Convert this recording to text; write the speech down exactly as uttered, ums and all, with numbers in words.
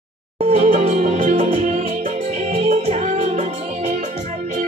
तुम्हें भेजा है खत।